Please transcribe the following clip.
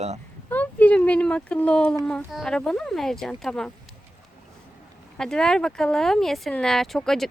Aferin benim akıllı oğluma. Arabanı mı vereceksin? Tamam. Hadi ver bakalım yesinler. Çok acık.